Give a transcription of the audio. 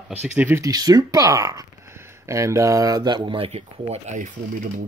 A 1650 Super! And that will make it quite a formidable